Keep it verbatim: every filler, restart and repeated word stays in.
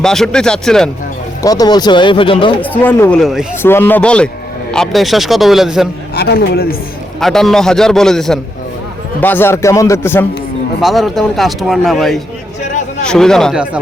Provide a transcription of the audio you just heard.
বাষট্টি চাচ্ছিলেন, কত বলছে ভাই এই পর্যন্ত? চুয়ান্ন বলে ভাই। চুয়ান্ন বলে। আপনি শেষ কত বলে দিচ্ছেন? আটান্ন বলে দিচ্ছি। আটান্ন হাজার বলে দিচ্ছেন। বাজার কেমন দেখতেছেন? বাজার তেমন কাস্টমার না ভাই, সুবিধা না। আছে।